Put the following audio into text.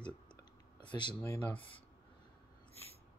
Efficiently enough.